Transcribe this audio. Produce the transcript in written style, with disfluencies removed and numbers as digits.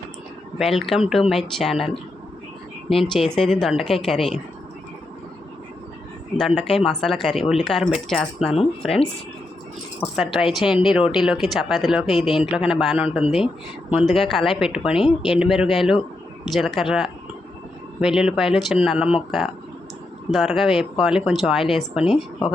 Welcome to my channel. నేను చేసేది దొండకాయ కర్రీ, దొండకాయ మసాలా కర్రీ ఉల్లికారం పెట్టి చేస్తున్నాను ఫ్రెండ్స్. ఒకసారి ట్రై చేయండి. రోటీలోకి, చపాతీలోకి, దేంట్లోకైనా బాగానే ఉంటుంది. ముందుగా కళాయి పెట్టుకొని ఎండుమిరపకాయలు, జీలకర్ర, వెల్లుల్లిపాయలు, చిన్న అల్లం ముక్క దోరగా వేపుకోవాలి. కొంచెం ఆయిల్ వేసుకొని ఒక